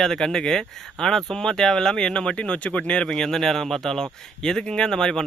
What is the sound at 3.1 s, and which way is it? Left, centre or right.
Speech, centre.